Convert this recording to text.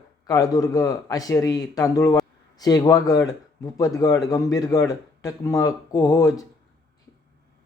काळदुर्ग, Asheri, तांदुळवा, शेगवागड, भूपतगड, गंभीरगड, Takmak, Kohoj.